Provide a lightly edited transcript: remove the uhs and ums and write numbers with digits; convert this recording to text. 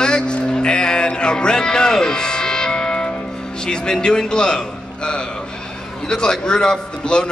Legs. And a red nose. She's been doing blow. Oh, you look like Rudolph the Blow.